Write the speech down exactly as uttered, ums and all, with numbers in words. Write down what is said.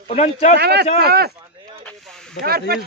उनचास पचास। चार।